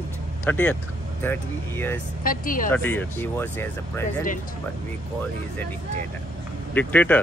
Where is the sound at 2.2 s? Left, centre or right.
Left.